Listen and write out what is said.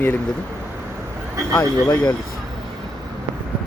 Dedim. Aynı yola geldik.